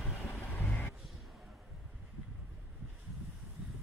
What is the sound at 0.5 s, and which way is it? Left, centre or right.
Music, left.